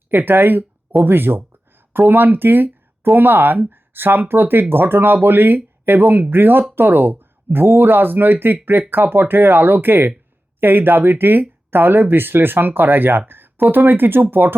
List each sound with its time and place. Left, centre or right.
0.1 s speech: right